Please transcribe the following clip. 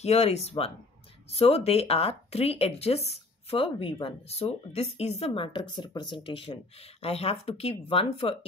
Here is 1. So they are 3 edges for V1. So this is the matrix representation. I have to keep 1 for